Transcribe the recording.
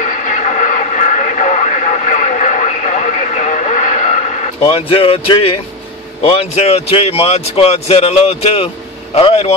103, 103, Mod Squad said hello too. All right,